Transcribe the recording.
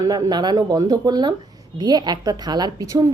নাড়ানো বন্ধ করলাম, দিয়ে একটা থালার পিছন।